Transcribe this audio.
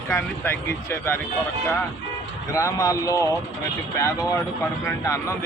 తగ్గించే దాని కొరక గ్రామాల్లో ప్రతి పేదవాడు కడుపు నుండి అన్నం.